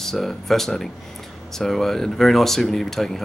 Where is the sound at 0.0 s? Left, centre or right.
Centre.